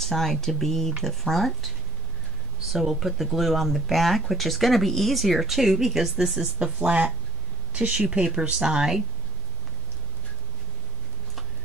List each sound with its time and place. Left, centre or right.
0.0 s speech: centre
2.7 s speech: centre
6.6 s speech: right